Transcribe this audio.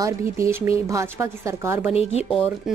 भी देश में भाजपा की सरकार बनेगी और।